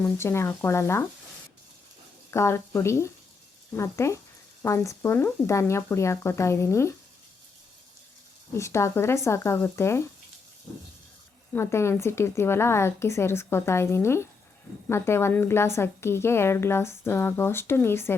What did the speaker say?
ಮುಂಚೆನೇ ಹಾಕ್ಕೊಳ್ಳಲ್ಲ. ಖಾರದ ಪುಡಿ ಮತ್ತು 1 ಸ್ಪೂನು ಧನಿಯಾ ಪುಡಿ ಹಾಕ್ಕೋತಾ ಇದ್ದೀನಿ. ಇಷ್ಟು ಹಾಕಿದ್ರೆ ಸಾಕಾಗುತ್ತೆ. ಮತ್ತು ನೆನೆಸಿಟ್ಟಿರ್ತೀವಲ್ಲ, ಆ ಅಕ್ಕಿ ಸೇರಿಸ್ಕೋತಾ ಇದ್ದೀನಿ. ಮತ್ತು 1 ಗ್ಲಾಸ್ ಅಕ್ಕಿಗೆ 2 ಗ್ಲಾಸ್ ಆಗೋಷ್ಟು ನೀರು.